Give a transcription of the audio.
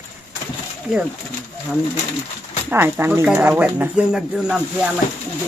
Io Dai, Tandina, la guarda. Bisogna più non siamo.